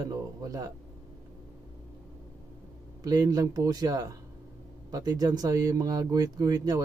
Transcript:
Oh, wala. Plain lang po siya. Pati dyan sa mga guhit-guhit niya,